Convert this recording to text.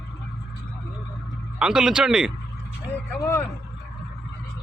Uncle నుంచోండి.